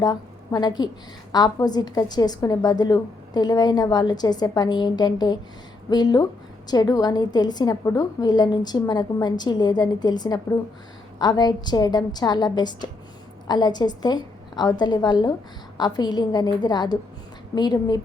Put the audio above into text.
మనకి ఆపోజిట్గా చేసుకునే బదులు తెలివైన వాళ్ళు చేసే పని ఏంటంటే, వీళ్ళు చెడు అని తెలిసినప్పుడు, వీళ్ళ నుంచి మనకు మంచి లేదని తెలిసినప్పుడు అవాయిడ్ చేయడం చాలా బెస్ట్. అలా చేస్తే అవతలి వాళ్ళు ఆ ఫీలింగ్ అనేది రాదు. మీరు మీ.